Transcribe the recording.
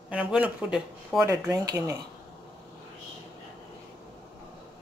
And I'm going to pour the drink in it.